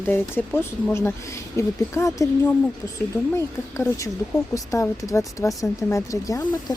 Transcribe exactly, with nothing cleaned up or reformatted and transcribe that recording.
Цей посуд можна і випікати в ньому, в посудомийках, коротше, в духовку ставити, двадцять два сантиметри діаметр.